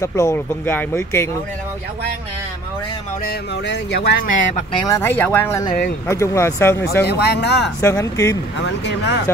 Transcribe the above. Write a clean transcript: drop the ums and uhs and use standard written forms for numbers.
Tắp lô là vân gai mới ken luôn. Màu này là màu dạ quang nè, màu đây dạ quang nè, bật đèn lên thấy dạ quang lên liền. Nói chung là sơn này sơn dạ quang đó. Sơn ánh kim. À, ánh kim đó.